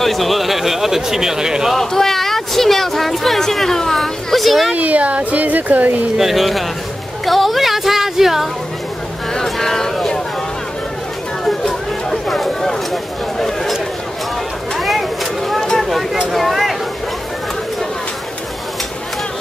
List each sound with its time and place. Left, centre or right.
0.0 s speech: centre
1.7 s speech: centre
4.7 s speech: right
6.1 s speech: centre
9.3 s a sound: centre
11.4 s a sound: centre
14.8 s vehicle: centre
15.8 s speech: centre